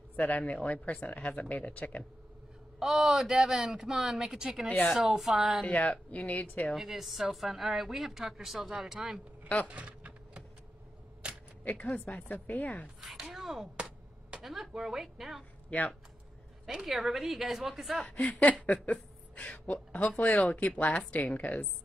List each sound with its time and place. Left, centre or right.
0.1 s speech: left
2.8 s a woman's voice: centre
6.1 s speech: left
6.7 s a woman's voice: centre
9.7 s typing: right
11.2 s camera: right
11.6 s speech: left
13.0 s a sound: centre
14.8 s a woman's voice: centre
15.7 s speech: left
16.7 s a woman's voice: centre
18.0 s speech: left
18.3 s speech: left